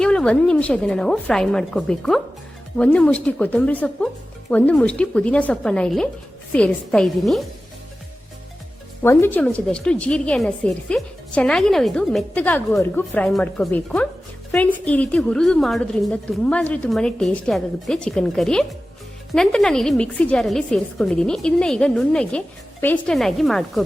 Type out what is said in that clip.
ಕೇವಲ 1 ನಿಮಿಷ ಇದನ್ನು ನಾವು ಫ್ರೈ ಮಾಡ್ಕೋಬೇಕು. ಒಂದು ಮುಷ್ಟಿ ಕೊತ್ತಂಬರಿ ಸೊಪ್ಪು, ಒಂದು ಮುಷ್ಟಿ ಪುದೀನ ಸೊಪ್ಪನ್ನು ಇಲ್ಲಿ ಸೇರಿಸ್ತಾ ಇದ್ದೀನಿ. ಒಂದು ಚಮಚದಷ್ಟು ಜೀರಿಗೆಯನ್ನು ಸೇರಿಸಿ ಚೆನ್ನಾಗಿ ನಾವಿದು ಮೆತ್ತಗಾಗುವವರೆಗೂ ಫ್ರೈ ಮಾಡ್ಕೋಬೇಕು. ಫ್ರೆಂಡ್ಸ್, ಈ ರೀತಿ ಹುರಿದು ಮಾಡೋದ್ರಿಂದ ತುಂಬ ಅಂದರೆ ತುಂಬಾ ಟೇಸ್ಟಿ ಆಗುತ್ತೆ ಚಿಕನ್ ಕರಿ. ನಂತರ ನಾನು ಇಲ್ಲಿ ಮಿಕ್ಸಿ ಜಾರಲ್ಲಿ ಸೇರಿಸ್ಕೊಂಡಿದ್ದೀನಿ. ಇದನ್ನ ಈಗ ನುಣ್ಣಗೆ ಪೇಸ್ಟನ್ನಾಗಿ ಮಾಡ್ಕೋಬೇಕು.